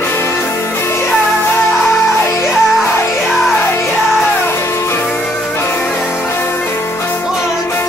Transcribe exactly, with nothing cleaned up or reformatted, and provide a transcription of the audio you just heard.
Yeah, yeah, yeah, yeah. Tune in. Once.